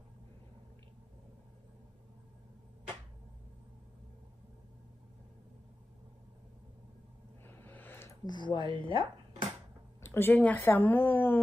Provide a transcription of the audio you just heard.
Voilà. Je vais venir faire mon